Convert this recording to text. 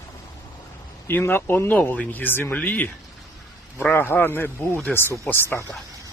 І на оновленій землі врага не буде супостата.